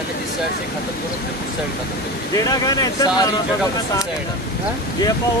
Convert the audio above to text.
इस साइड से खत्म करो, फिर उस साइड खत्म करिए। जेड़ा कहना इधर सारी जगह उस साइड है। जे आपा।